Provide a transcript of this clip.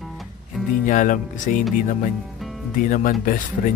Hindi niya alam kasi hindi naman best friend.